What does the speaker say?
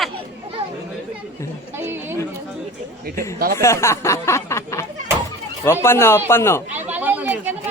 ఒప్పందం ఒప్పందం.